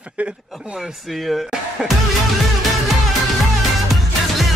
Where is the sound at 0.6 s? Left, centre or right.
Centre.